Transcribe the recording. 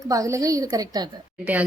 ಬಾಗಿಲಾಗ ಇದು ಕರೆಕ್ಟ್ ಆದ.